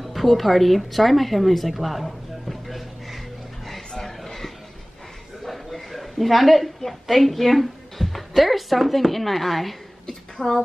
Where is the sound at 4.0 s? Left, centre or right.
Centre.